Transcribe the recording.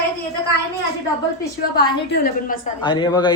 इथं काय नाही, अशी डबल पिशव्या बाहेर ठेवल्या पण मसाले. आणि हे बघा.